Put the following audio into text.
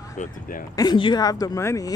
Put it down. And you have the money.